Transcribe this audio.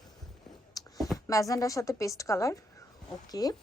ম্যাজেন্ডার সাথে paste colour. ওকে।